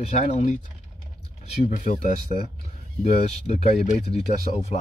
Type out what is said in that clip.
Er zijn al niet super veel testen. Dus dan kan je beter die testen overlaten.